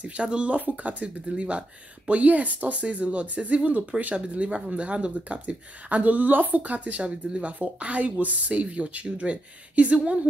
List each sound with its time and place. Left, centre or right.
0.0 s speech: right